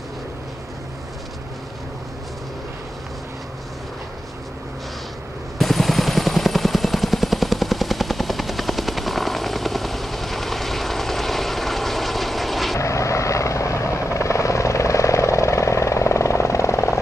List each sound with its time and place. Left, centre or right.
5.6 s helicopter: centre
12.7 s helicopter: left